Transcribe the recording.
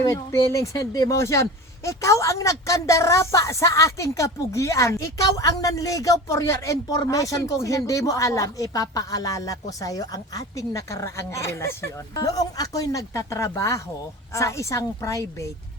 With feelings and emotion. Ikaw ang nagkandarapa sa aking kapugian. Ikaw ang nanligaw. For your information, kung hindi mo alam, ipapaalala ko sa'yo ang ating nakaraang relasyon. Noong ako'y nagtatrabaho sa isang private,